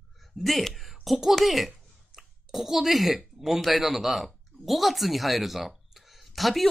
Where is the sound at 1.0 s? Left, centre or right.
Centre.